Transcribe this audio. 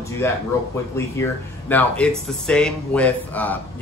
Do that real quickly here. Now, it's the same with,